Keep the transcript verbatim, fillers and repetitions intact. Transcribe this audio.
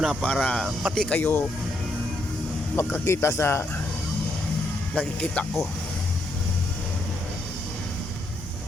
Na para pati kayo magkakita sa nakikita ko.